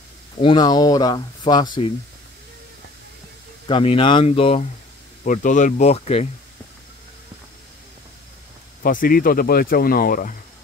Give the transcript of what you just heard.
Una hora fácil caminando por todo el bosque. Facilito te puedes echar una hora.